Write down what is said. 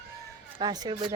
પાછળ બધા.